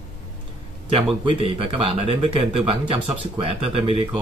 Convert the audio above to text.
Chào mừng quý vị và các bạn đã đến với kênh tư vấn chăm sóc sức khỏe TT Medical.